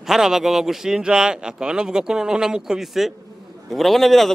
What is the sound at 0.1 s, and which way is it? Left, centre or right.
A man's voice, centre.